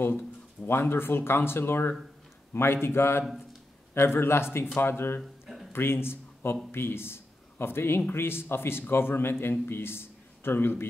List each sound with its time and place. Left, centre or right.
0.7 s a man's voice: left
5.2 s a sound: centre
5.7 s a man's voice: left